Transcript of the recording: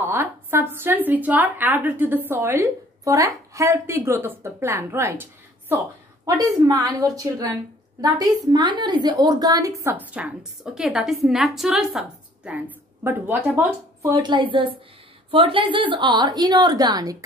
Are substance which are added to the soil for a healthy growth of the plant, right? So, what is manure, children? That is, manure is an organic substance, okay, that is natural substance. But what about fertilizers? Fertilizers are inorganic.